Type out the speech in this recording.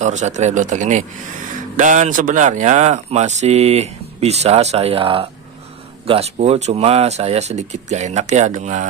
Satria 2 tak ini. Dan sebenarnya masih bisa saya gaspol, cuma saya sedikit gak enak ya dengan